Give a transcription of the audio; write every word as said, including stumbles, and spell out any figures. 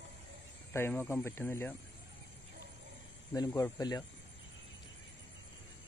ടൈമാക്കാൻ പറ്റുന്നില്ല. എന്തായാലും കുഴപ്പമില്ല.